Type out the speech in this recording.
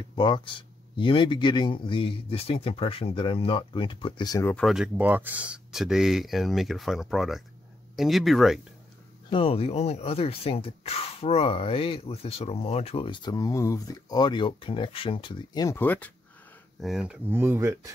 Box. You may be getting the distinct impression that I'm not going to put this into a project box today and make it a final product. And you'd be right. So the only other thing to try with this little module is to move the audio connection to the input and move it.